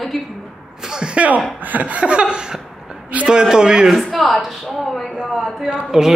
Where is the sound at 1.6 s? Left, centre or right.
Right; by 3.8 s centre.